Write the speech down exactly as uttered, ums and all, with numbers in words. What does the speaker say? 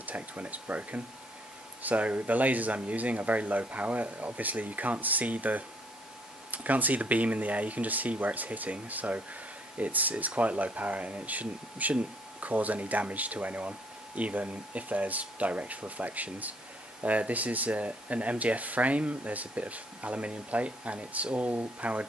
Detect when it's broken. So the lasers I'm using are very low power. Obviously you can't see the can't see the beam in the air, you can just see where it's hitting, so it's it's quite low power and it shouldn't shouldn't cause any damage to anyone, even if there's direct reflections. Uh, this is uh, an M D F frame, there's a bit of aluminium plate, and it's all powered.